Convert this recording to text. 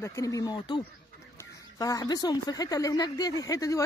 كانوا بيموتوه. فهحبسهم في الحتة اللي هناك ديت، الحتة دي.